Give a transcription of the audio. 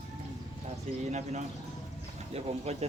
ทาสีนะพี่น้อง เดี๋ยวผมก็จะ